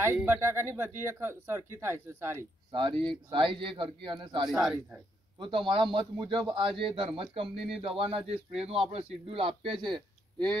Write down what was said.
Size બટાકાની બધી એક સરખી થાય છે, સારી. સારી સાઈઝ એક હરખી અને સારી સારી થાય. તો તમારા મત મુજબ આ જે ધર્મજ કંપનીની દવાના જે સ્પ્રેનું આપણે શેડ્યુલ આપીએ છીએ એ.